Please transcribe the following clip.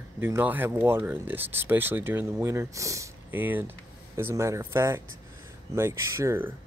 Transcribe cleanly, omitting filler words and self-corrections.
Do not have water in this, especially during the winter. And as a matter of fact, make sure.